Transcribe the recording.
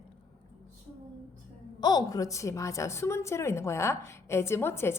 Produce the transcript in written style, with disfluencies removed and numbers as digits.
숨은 채. 어, 그렇지. 맞아. 숨은 채로 있는 거야. As much as.